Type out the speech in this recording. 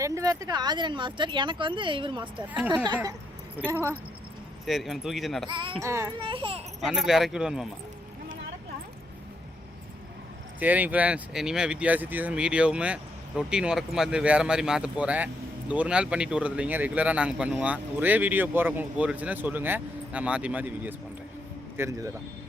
ரெண்டு பேர்த்துக்கு ஆதிரன் மாஸ்டர், எனக்கு வந்து இவர் மாஸ்டர். சரி, இவன் தூக்கிட்டு நட, மண்ணுக்குள்ள இறக்கி விடுவான் மாமா. நம்ம நடக்கலாம். சரிங்க ஃப்ரெண்ட்ஸ், இனிமேல் வித்தியாச வித்தியாசம் வீடியோவும் ரொட்டீன் ஒர்க்கும் வந்து வேறு மாதிரி மாற்ற போகிறேன். இந்த ஒரு நாள் பண்ணிட்டு விட்றது இல்லைங்க, ரெகுலராக நாங்கள் பண்ணுவோம். ஒரே வீடியோ போகிறவங்களுக்கு போர் அடிச்சுன்னா சொல்லுங்கள், நான் மாற்றி மாற்றி வீடியோஸ் பண்ணுறேன் தெரிஞ்சதெல்லாம்.